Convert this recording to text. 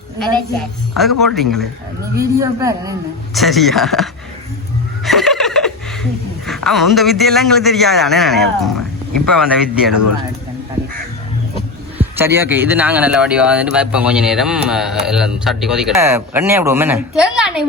அதுக்கு போட்டுட்டீங்களே. நீ வீடியோ பாரு என்ன. சரியா? ஆமாம், இந்த வித்தியெல்லாம் எங்களுக்கு தெரியாது. நானே இப்போ வந்த வித்தியை எழுதுவோம். சரி, ஓகே. இது நாங்கள் நல்ல வடிவா வந்துட்டு வைப்போம். கொஞ்ச நேரம் எல்லாம் சட்டி கொதிக்க எண்ணெய் விடுவோம் என்ன? தேங்காய் எண்ணெய்.